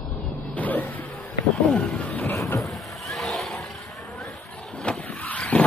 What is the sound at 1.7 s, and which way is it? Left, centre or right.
Speech, centre.